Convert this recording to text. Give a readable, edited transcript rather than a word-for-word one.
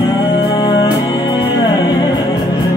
(no speech)